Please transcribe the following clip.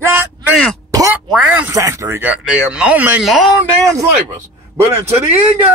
Goddamn pork rind factory, goddamn. And I don't make my own damn flavors. But until the end,